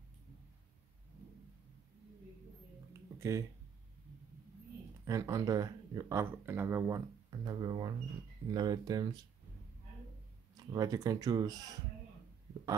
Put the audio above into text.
Okay, and under you have another one, another themes that you can choose. You